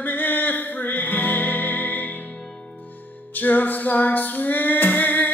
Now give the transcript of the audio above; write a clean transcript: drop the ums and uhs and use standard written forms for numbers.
Me free, just like sweet.